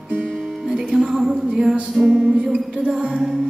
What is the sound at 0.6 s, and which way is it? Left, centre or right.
Music, centre.